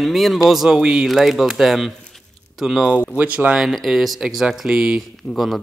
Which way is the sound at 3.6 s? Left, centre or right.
Centre.